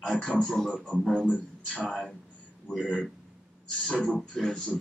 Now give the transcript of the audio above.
I come from a moment in time where several pairs of